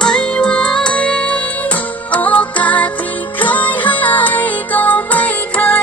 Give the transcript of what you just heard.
ไม่ไหว โอกาสที่เคยให้ก็ไม่เคย